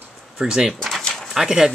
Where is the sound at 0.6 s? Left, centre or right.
Centre.